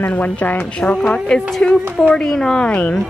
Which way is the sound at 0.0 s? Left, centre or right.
Left.